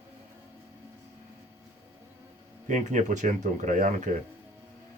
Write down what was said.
Pięknie pociętą krajankę.